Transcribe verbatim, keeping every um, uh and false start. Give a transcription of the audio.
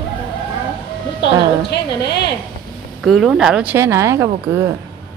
Lúc tao là chết rồi nè. Cứ luôn đã lúc chết này các bộ cứ.